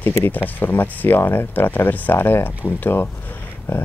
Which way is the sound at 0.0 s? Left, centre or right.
Left.